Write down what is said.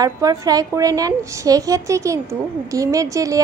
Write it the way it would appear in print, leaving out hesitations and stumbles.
তারপর ফ্রাই করে নেন, সেক্ষেত্রে কিন্তু ডিমের যে